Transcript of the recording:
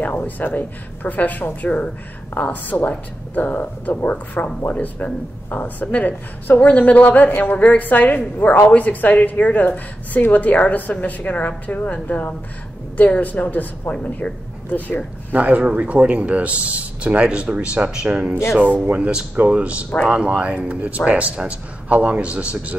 Always have a professional juror select the work from what has been submitted. So we're in the middle of it, and we're very excited. We're always excited here to see what the artists of Michigan are up to, and there's no disappointment here this year. Now, as we're recording this, tonight is the reception, Yes. So when this goes online, it's past tense. How long has this